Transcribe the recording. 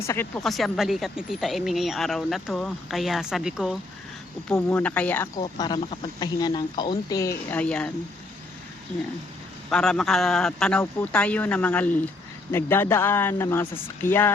Sakit po kasi ang balikat ni Tita Emmy ngayong araw na to. Kaya sabi ko, upo muna kaya ako para makapagpahinga ng kaunti. Ayan. Ayan. Para makatanaw po tayo ng mga nagdadaan, ng mga sasakyan.